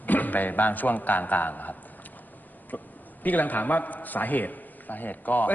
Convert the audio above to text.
ไปบ้างช่วงกลางๆครับ พี่กำลังถามว่าสาเหตุ สาเหตุก็